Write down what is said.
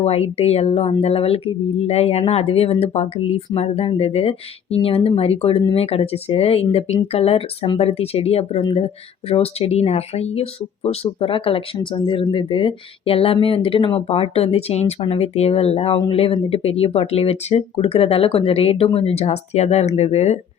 White, yellow அந்த லெவலுக்கு இது இல்லை. ஏன்னா அதுவே வந்து பார்க்க லீஃப் மாதிரி தான் இருந்தது. இங்கே வந்து மறிக்கொழுந்துமே கிடச்சிச்சு. இந்த பிங்க் கலர் செம்பருத்தி செடி, அப்புறம் இந்த ரோஸ் செடி, நிறைய சூப்பர் சூப்பராக கலெக்ஷன்ஸ் வந்து இருந்தது. எல்லாமே வந்துட்டு நம்ம பாட்டு வந்து சேஞ்ச் பண்ணவே தேவையில்ல. அவங்களே வந்துட்டு பெரிய பாட்டிலே வச்சு கொடுக்குறதால கொஞ்சம் ரேட்டும் கொஞ்சம் ஜாஸ்தியாக தான் இருந்தது.